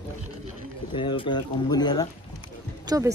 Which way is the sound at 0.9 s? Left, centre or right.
Centre.